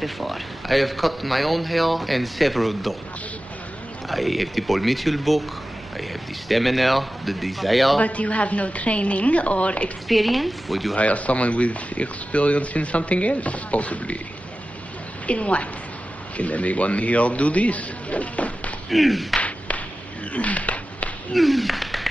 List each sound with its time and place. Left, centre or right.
0.0 s a man's voice: centre
4.1 s a man's voice: centre
6.5 s a man's voice: centre
8.0 s speech: left
10.0 s a man's voice: centre
11.0 s speech: left
15.2 s speech: left
18.9 s a man's voice: centre
20.3 s a sound: left
21.3 s speech: centre